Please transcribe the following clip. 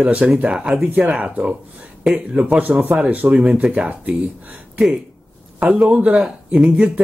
Della Sanità ha dichiarato, e lo possono fare solo i mentecatti, che a Londra, in Inghilterra,